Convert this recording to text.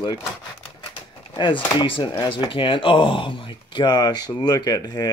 Look as decent as we can. Oh my gosh, look at him.